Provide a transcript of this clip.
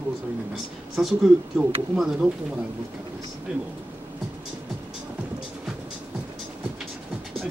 放送になります。早速今日ここまでの主な動きからです。はい。